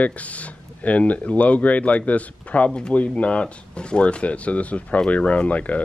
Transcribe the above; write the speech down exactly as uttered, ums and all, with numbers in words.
And low grade like this, probably not worth it. So this was probably around like a